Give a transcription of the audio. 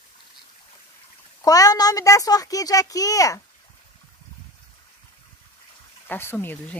Qual é o nome dessa orquídea aqui? Tá sumido, gente.